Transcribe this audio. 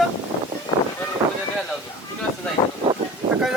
बरोबर, उद्या घ्यायला लावतो. किती वाजता जायचं तुम्हाला? सकाळी.